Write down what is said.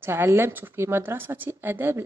تعلمت في مدرستي آداب.